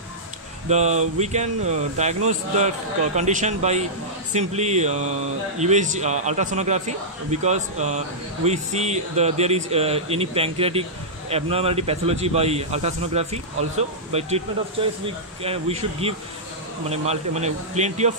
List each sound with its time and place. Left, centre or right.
0.7 s a man's voice: centre